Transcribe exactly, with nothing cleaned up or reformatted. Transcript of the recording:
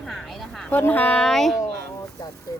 หายนะคะ คนหาย จัดเต็ม